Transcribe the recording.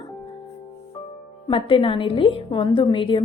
ಮತ್ತು ನಾನಿಲ್ಲಿ ಒಂದು ಮೀಡಿಯಮ್.